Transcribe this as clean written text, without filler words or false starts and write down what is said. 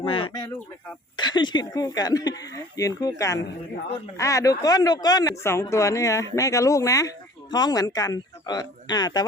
มา แม่ลูกเลยครับ ยืนคู่กัน ยืนคู่กัน ดูก้นดูก้นสองตัวนี่ค่ะแม่กับลูกนะ ท้องเหมือนกันเออแต่ว่า